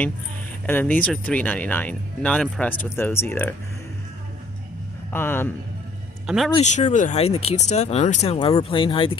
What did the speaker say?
And then these are $3.99. Not impressed with those either. I'm not really sure where they're hiding the cute stuff. I don't understand why we're playing hide the